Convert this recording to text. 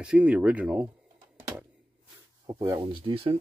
I've seen the original, but hopefully that one's decent.